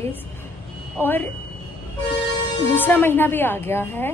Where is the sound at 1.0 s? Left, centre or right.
Centre.